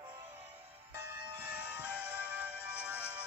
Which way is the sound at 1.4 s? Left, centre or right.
Right.